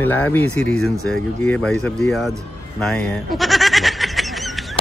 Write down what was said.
लाया भी इसी रीज़न से है क्योंकि ये भाई साहब जी आज नहाए हैं।